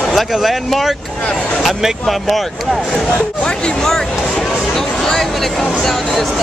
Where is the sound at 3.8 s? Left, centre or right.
Centre.